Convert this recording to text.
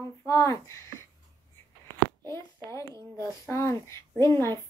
Fun. It sat in the sun with my.